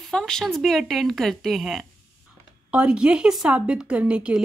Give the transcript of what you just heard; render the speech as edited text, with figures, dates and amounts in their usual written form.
Functions भी attend करते हैं। और यही साबित करने के लिए।